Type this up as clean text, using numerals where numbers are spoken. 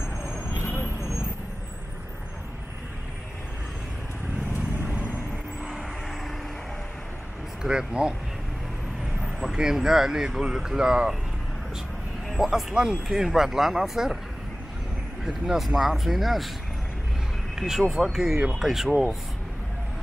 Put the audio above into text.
Discrètement، ما كاين كاع اللي يقول لك لا. واصلا كاين بعض العناصر حيت الناس ما عارفيناش، كيشوفها كيبقى يشوف.